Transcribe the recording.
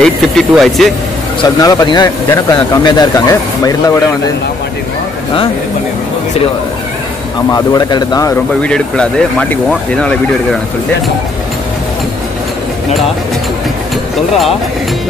8:52 ஆயிடுச்சு. ஸோ அதனால பார்த்தீங்கன்னா ஜனம் கம்மியாக தான் இருக்காங்க. நம்ம இருந்தால் கூட வந்து சரி, ஆமாம், அது கூட கரெக்டு தான். ரொம்ப வீடியோ எடுக்கக்கூடாது, மாட்டிக்குவோம். எதனால் வீடியோ எடுக்கிறாங்கன்னு சொல்லிட்டு. என்னடா சொல்கிறா?